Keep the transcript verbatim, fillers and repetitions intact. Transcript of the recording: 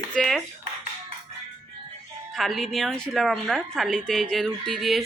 যে থালি নিয়েছিলাম আমরা, থালিতে এই যে রুটি দিয়ে।